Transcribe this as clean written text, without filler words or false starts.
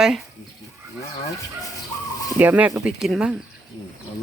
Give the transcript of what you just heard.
เอา เดี๋ยวแม่ก็ไปกินมั่ง เอา